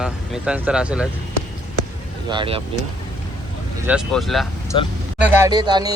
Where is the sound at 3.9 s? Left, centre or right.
Centre.